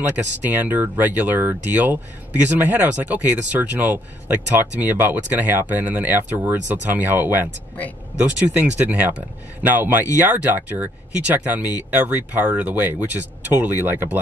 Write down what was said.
Like a standard regular deal, because in my head I was like, okay, the surgeon will like talk to me about what's going to happen, and then afterwards they'll tell me how it went. Right. Those two things didn't happen. Now, my ER doctor, he checked on me every part of the way, which is totally like a blessing.